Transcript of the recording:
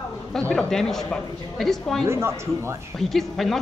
Does a bit of damage, but at this point, really not too much. But now.